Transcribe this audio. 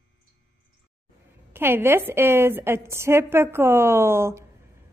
Okay, this is a typical